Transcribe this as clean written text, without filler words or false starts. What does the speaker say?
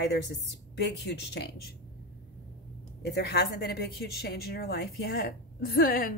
There's this big, huge change. If there hasn't been a big, huge change in your life yet, then